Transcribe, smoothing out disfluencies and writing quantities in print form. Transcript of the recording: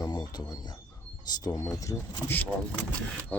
Намотування 100 метрів шлангу.